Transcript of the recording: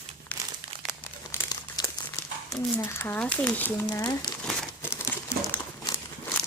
นี่นะคะ4ชิ้นนะ